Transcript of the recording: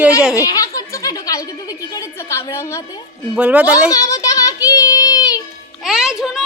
হয়ে যাবে। হ্যাঁ করছো কেন? কালকে তুমি কি করেছো কামরাঙ্গাতে? বলবো তাহলে। মমতা কাকি, এই ঝুনু।